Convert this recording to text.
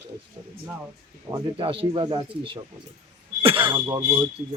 আমাদের তো আশীর্বাদ আছেই সকলের। আমার গর্ব হচ্ছে যে।